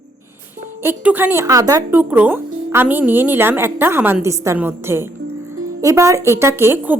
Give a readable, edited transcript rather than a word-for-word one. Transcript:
একটুখানি আদার টুকরো আমি নিয়ে নিলাম একটা হামানদিস্তার মধ্যে। এবার এটাকে খুব